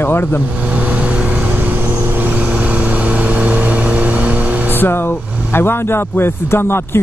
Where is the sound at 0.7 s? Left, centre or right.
Right.